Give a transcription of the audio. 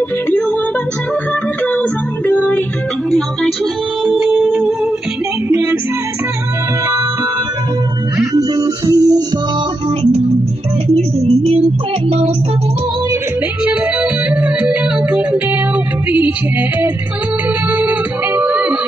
Như hoa ban trắng khát khao dòng đời, con nhỏ cái chung nét ngàn xa xa. Rừng xanh gió đại ngàn, núi rừng nghiêng khoe màu sắc môi, bên chân lao cùng đeo vì trẻ thơ. Em.